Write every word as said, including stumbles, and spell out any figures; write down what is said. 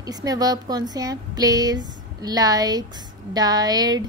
इसमें वर्ब कौन से हैं? Plays, likes, died.